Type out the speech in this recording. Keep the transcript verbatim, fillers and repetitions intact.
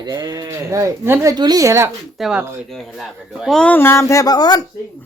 เด้อ ได้เงินเอื้อจูลี่ให้แล้ว แต่ว่า โดยโดยให้ลาบไปด้วย โอ้งามแท้ปะอ้อน